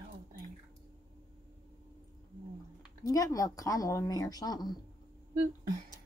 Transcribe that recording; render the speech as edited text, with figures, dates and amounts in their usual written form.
The whole thing. You got more caramel than me or something.